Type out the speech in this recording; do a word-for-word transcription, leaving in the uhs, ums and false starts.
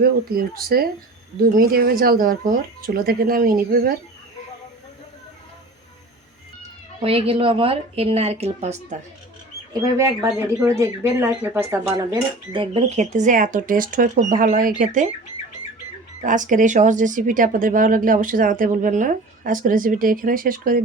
উতলে উঠছে। দুই মিনিট এভাবে জাল দেওয়ার পর চুলা থেকে নামিয়ে নিব। এবার হয়ে গেল আমার এই নারকেল পাস্তা। এভাবে একবার রেডি করে দেখবেন, নারকেল পাস্তা বানাবেন, দেখবেন খেতে যে এত টেস্ট হয়, খুব ভালো লাগে খেতে। তো আজকের এই সহজ রেসিপিটা আপনাদের ভালো লাগলে অবশ্যই জানাতে বলবেন না। আজকের রেসিপিটা এখানে শেষ করে।